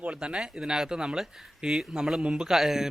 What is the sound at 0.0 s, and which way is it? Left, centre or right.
Speech, centre.